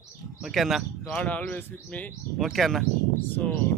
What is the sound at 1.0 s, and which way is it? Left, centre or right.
Speech, left.